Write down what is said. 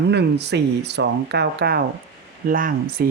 314299 ล่าง